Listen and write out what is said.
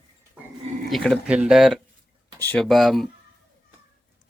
इकडं फिल्डर शुभम.